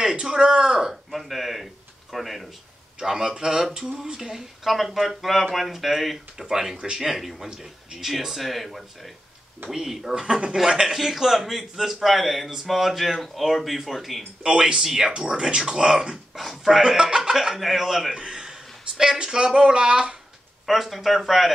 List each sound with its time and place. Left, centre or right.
0.0 s a sound: centre
3.0 s speech: centre
10.2 s speech: right; by 14.2 s centre
14.4 s speech: centre
15.1 s speech: right
16.3 s speech: centre
18.1 s a man's voice: centre
20.6 s speech: centre